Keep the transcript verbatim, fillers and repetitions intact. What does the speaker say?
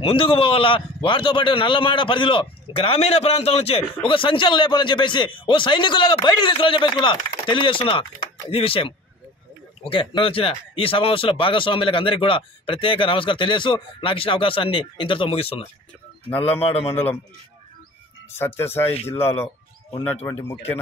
ముందుకు పోవాలా. వారితో పాటు నల్లమాడ పరిధిలో గ్రామీణ ప్రాంతం నుంచి ఒక సంచలనం లేపాలని చెప్పేసి ఓ సైనికులాగా బయటకు తీసుకురావాలని చెప్పేసి కూడా తెలియజేస్తున్నా. ఇది విషయం. ఓకే, వచ్చిన ఈ సమావేశంలో భాగస్వాములకు అందరికీ కూడా ప్రత్యేక నమస్కారం తెలియజేస్తూ నాకు ఇచ్చిన అవకాశాన్ని ఇంతటితో ముగిస్తున్నా. నల్లమాడ మండలం సత్యసాయి జిల్లాలో ఉన్నటువంటి ముఖ్య